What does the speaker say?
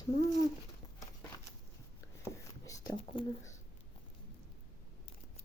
Мало. Ось так у нас.